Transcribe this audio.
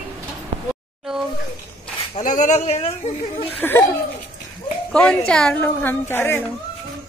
लोग अलग अलग लेना। कौन चार लोग? हम चार लोग।